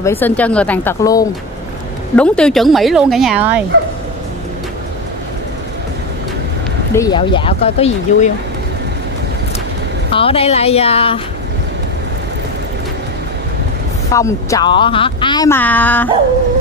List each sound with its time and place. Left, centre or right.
0.0 s speech: centre
6.9 s speech: centre
10.1 s speech: left
14.1 s speech: centre